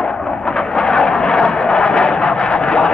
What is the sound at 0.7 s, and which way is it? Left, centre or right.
Vehicle, centre.